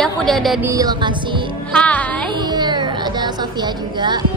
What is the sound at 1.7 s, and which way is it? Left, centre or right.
Speech, centre.